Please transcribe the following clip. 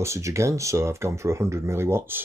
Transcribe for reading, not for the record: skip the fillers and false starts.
Dosage again, so I've gone for 100 milliwatts.